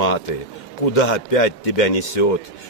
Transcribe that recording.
Куда опять тебя несет?